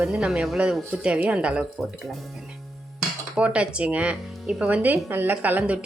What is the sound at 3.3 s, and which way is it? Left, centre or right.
Speech, right.